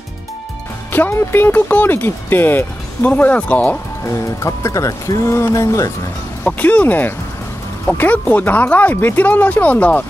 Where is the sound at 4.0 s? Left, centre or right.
Left.